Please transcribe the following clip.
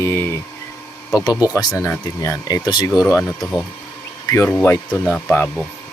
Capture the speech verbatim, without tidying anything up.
Pagpabukas na natin yan. Ito siguro ano to, pure white to na pabo.